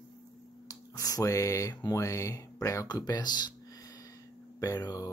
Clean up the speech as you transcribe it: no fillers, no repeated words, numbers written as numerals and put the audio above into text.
Fue muy preocupes, pero.